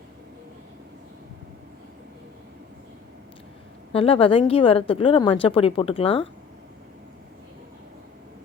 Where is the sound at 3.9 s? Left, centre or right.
Left.